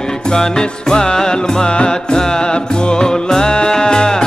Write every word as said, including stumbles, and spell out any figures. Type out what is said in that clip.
Έκανε σφάλματα πολλά.